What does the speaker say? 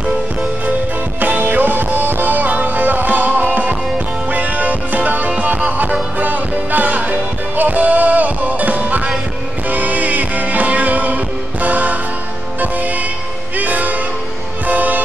Your love will stop my heart from dying. Oh, I need you. You.